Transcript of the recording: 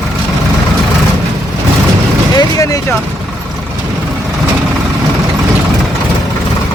এইদিকে নিয়ে চ।